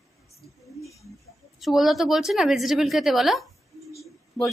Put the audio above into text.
সুবলদা তো বলছে না ভেজিটেবল খেতে, বলো।